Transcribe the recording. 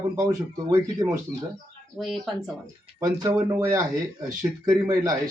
आपण पाहू शकतो. वय किती मावशी तुमचं? वय 55. 55 वय आहे. शेतकरी महिला आहे.